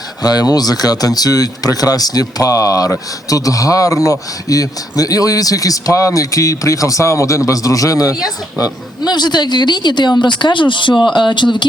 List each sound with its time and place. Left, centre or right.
0.2 s a man's voice: left